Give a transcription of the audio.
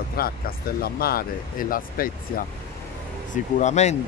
Tra Castellammare e La Spezia sicuramente.